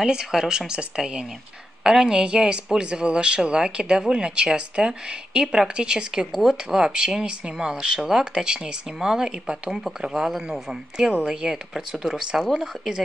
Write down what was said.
В хорошем состоянии. Ранее я использовала шеллаки довольно часто и практически год вообще не снимала шеллак, точнее снимала и потом покрывала новым. Делала я эту процедуру в салонах и